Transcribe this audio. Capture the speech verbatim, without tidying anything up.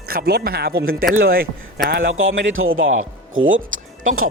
ขับรถมาหาผมถึงเต็นท์เลยนะแล้วก็ไม่ได้โทรบอกโหต้องขอบ